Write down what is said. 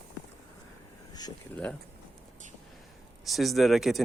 Şu şekilde. Siz de raketin